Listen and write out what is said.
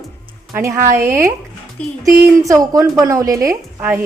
आणि हा एक, तीन चौकोन बनवलेले आहे.